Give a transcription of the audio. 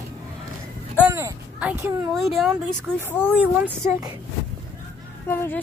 And I can lay down basically fully. One sec. Let me just.